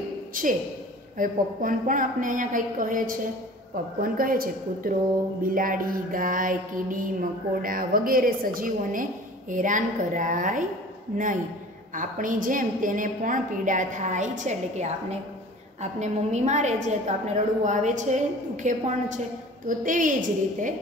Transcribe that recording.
છે. હવે પોપકોર્ન પણ આપને અહીંયા કંઈક કહે છે. પોપકોર્ન કહે છે, કૂતરો, બિલાડી, ગાય, કીડી, મકોડા વગેરે સજીવોને હેરાન કરાય નહીં. આપણી જેમ તેને પણ પીડા થાય છે. એટલે કે આપને મમ્મી મારે છે તો આપણે રડવું આવે છે, દુખે પણ છે. તો તેવી જ રીતે.